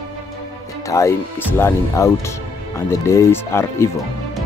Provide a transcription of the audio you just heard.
The time is running out and the days are evil.